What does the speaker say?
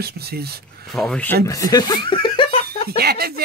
Christmases. Father Christmases. Yes.